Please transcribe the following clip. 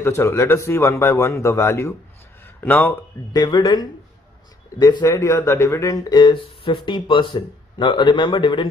तो चलो, let us see one by one the value. Now dividend, they said here the dividend is 50%. Now remember, dividend